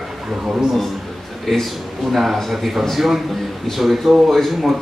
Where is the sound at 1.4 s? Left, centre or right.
Centre.